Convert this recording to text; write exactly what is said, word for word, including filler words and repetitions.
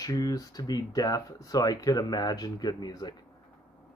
Choose to be deaf so I could imagine good music.